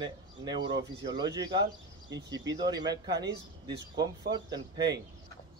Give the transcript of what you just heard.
Neurophysiological inhibitory mechanism, discomfort and pain.